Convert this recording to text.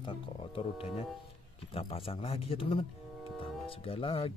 Kotor rodanya. Kita pasang lagi ya teman-teman. Kita masukkan lagi.